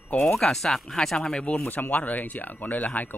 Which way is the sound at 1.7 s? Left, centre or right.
Left.